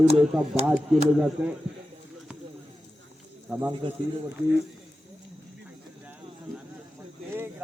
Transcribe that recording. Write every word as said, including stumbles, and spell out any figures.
एका बाद केलं जात आहे. क्रमांक तीन वरती.